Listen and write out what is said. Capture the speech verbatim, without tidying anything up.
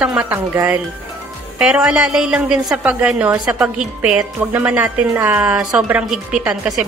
Matanggal. Pero alalay lang din sa pag ano, sa paghigpit, wag naman natin uh, sobrang higpitan kasi.